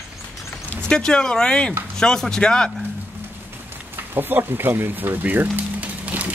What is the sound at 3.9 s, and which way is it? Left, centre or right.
Speech, right.